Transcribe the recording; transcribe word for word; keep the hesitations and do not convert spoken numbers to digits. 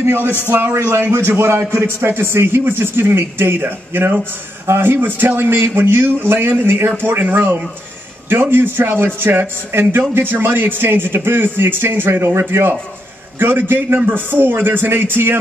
Me all this flowery language of what I could expect to see. He was just giving me data, you know? Uh, he was telling me when you land in the airport in Rome, don't use traveler's checks and don't get your money exchanged at the booth. The exchange rate will rip you off. Go to gate number four, there's an A T M.